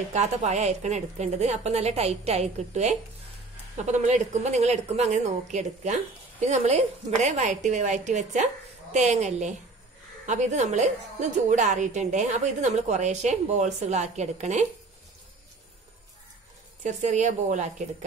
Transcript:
പഴുക്കാത്ത പഴമായിരിക്കണം എടുക്കേണ്ടത്. അപ്പം നല്ല ടൈറ്റായി കിട്ടുവേ. അപ്പൊ നിങ്ങൾ എടുക്കുമ്പോൾ അങ്ങനെ നോക്കിയെടുക്കുക. പിന്നെ നമ്മൾ ഇവിടെ വഴറ്റി വെച്ച തേങ്ങല്ലേ, അപ്പൊ ഇത് നമ്മൾ ഒന്ന് ചൂടാറിയിട്ടുണ്ട്. അപ്പൊ ഇത് നമ്മൾ കുറേശ്ശെ ബോൾസുകളാക്കി എടുക്കണേ, ചെറിയ ചെറിയ ബോളാക്കി എടുക്കുക.